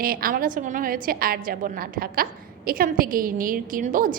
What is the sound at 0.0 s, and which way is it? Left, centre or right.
A woman's voice, right.